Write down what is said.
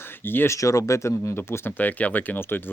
Є що робити, допустимо, так як я викинув той двигун.